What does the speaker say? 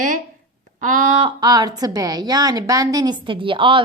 A artı B. Yani benden istediği A.